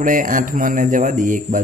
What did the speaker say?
આપણે આઠમાને જવા દઈએ એક બાજુ.